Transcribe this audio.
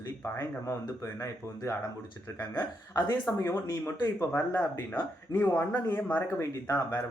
பயங்கரமா வந்து பார்த்தீங்கன்னா இப்போ வந்து அடம் பிடிச்சிட்டு இருக்காங்க. அதே சமயம் நீ மட்டும் இப்போ வரல அப்படின்னா, நீ உன் அண்ணனையே மறக்க வேண்டியது தான். வேற.